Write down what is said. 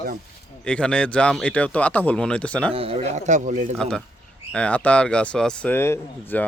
এখানে জাম, এটা তো আতা ফল মনে হইতেছে না? হ্যাঁ, আতা ফল, এটা আতা। হ্যাঁ, আতার গাছও আছে, জাম।